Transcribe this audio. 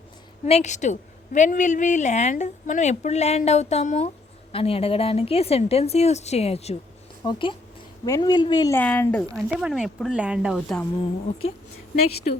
Next, when will we land? మనం ఎప్పుడు land అవుతాము అని అడగడానికి సెంటెన్స్ యూజ్ చేయొచ్చు. Okay, when will we land అంటే మనం ఎప్పుడు ల్యాండ్ అవుతాము. Okay, next.